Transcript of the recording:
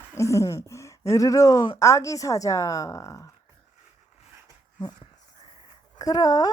으르렁 아기 사자. 그럼.